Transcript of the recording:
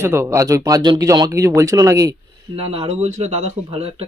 তো আজ ওই পাঁচজন কিছু আমাকে কিছু বলছিল নাকি? না না, আরো বলছিল দাদা খুব ভালো একটা।